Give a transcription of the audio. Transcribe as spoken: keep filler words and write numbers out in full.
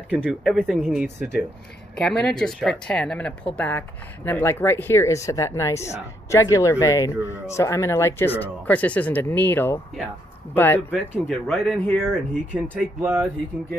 Can do everything he needs to do. Okay, I'm gonna just pretend. I'm gonna pull back, and I'm like right here is that nice Yeah, jugular vein. Girl. So I'm gonna like just, girl. Of course this isn't a needle. Yeah, but, but the vet can get right in here and he can take blood, he can get